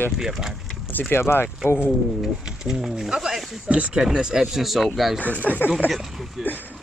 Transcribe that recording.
Be a bag. 50p a bag. Oh. Ooh. I've got Epsom salt. Just kidding, it's Epsom salt, guys. Don't get confused.